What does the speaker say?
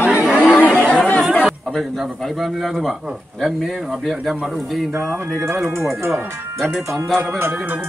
අපේ පරිපාලන නිලධාරීතුමා දැන් මේ අපි දැන් මට උදේ ඉඳලාම මේක තමයි ලොකුම වදේ. දැන් මේ 5000 තමයි රටේ ලොකු.